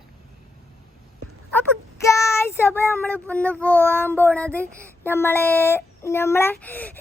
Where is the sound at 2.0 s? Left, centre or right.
Centre.